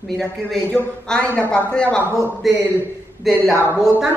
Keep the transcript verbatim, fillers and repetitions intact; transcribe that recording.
Mira qué bello. Ah, y la parte de abajo del, de la bota.